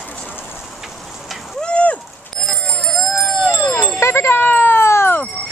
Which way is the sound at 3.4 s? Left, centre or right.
Left.